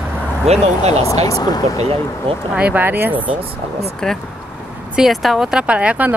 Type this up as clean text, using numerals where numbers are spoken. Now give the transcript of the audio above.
Bueno, una de las high school, porque ya hay otra. Hay varias. O dos, algo así. Yo creo. Sí, está otra para allá cuando.